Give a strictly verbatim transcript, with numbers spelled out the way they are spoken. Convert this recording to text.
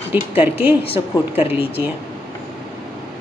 Dip करके इसको coat कर लीजिए।